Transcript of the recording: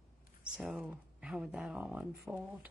So how would that all unfold?